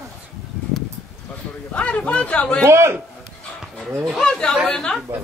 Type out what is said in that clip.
Άρε, βάλτε άλλο ένα. Γκολ! Βάλτε άλλο ένα.